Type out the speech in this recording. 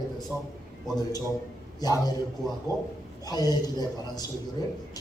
돼서 오늘 좀 양해를 구하고 화해의 길에 관한 설교를.